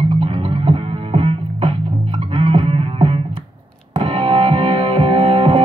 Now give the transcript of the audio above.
(no speech)